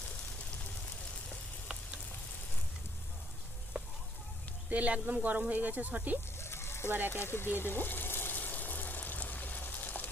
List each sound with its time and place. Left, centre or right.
4.7 s speech: right
6.4 s sheep: left
6.8 s speech: right
7.1 s water: left